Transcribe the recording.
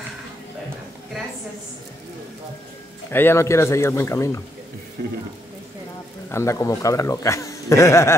Gracias. Ella no quiere seguir el buen camino. Anda como cabra loca.